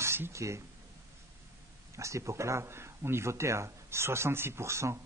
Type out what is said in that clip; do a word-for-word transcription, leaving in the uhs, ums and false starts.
Qui est, à cette époque-là, on y votait à soixante-six pour cent.